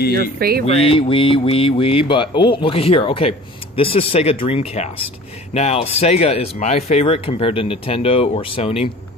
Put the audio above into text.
Your favorite. Wii, but oh, look at here. Okay, this is Sega Dreamcast. Now, Sega is my favorite compared to Nintendo or Sony.